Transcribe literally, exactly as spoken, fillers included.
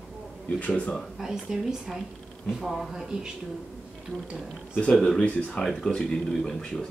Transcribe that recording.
Uterus ah. But is the risk high Hmm? for her age to do the That's why the risk is high because you didn't do it when she was.